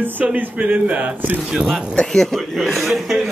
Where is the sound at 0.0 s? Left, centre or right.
Right.